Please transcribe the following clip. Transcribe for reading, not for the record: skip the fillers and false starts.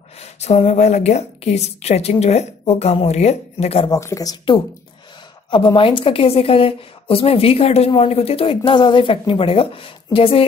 सो हमें पता लग गया कि स्ट्रेचिंग जो है वो कम हो रही है in the carboxylic acid 2। अब अमाइंस का केस देखा जाए, उसमें week hydrogen bonding होती है तो इतना ज़्यादा इफेक्ट नहीं पड़ेगा। जैसे।